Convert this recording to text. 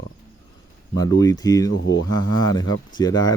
มาดูอีกทีโอ้โห 5-5 นะครับ เสียดาย